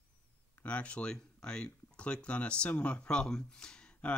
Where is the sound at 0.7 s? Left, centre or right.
Left.